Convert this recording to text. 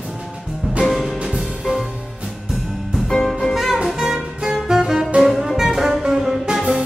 (no speech)